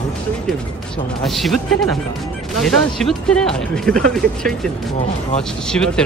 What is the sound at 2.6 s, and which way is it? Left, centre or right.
Speech, centre.